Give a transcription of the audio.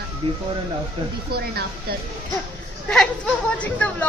Before and after. Before and after. Thanks for watching the vlog.